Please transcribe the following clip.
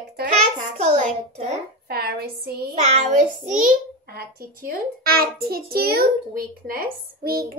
Tax collector, Pharisee, Pharisee, attitude, attitude, weakness, weakness.